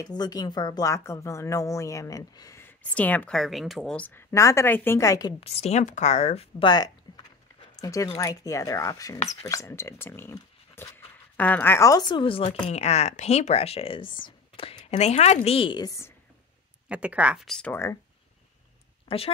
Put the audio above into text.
Looking for a block of linoleum and stamp carving tools. Not that I think I could stamp carve, but I didn't like the other options presented to me. I also was looking at paintbrushes, and they had these at the craft store. I